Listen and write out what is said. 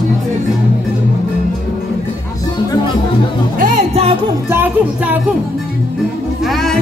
Hey, takum, takum, takum.